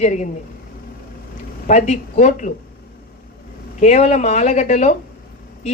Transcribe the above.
జరిగింది. 10 కోట్లు కేవలం ఆళ్లగడ్డలో. ఈ